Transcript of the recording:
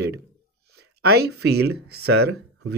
I feel sir.